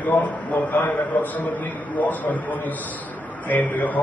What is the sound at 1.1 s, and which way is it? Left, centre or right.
A man's voice, left.